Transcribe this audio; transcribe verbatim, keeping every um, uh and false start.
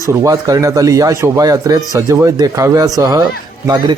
सुरुवात करण्यात आली. या शोभायात्रेत सजवय देखाव्यासह नागरिक.